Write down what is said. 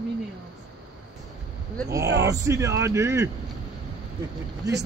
Oh, sien jy aan nu. Jy's.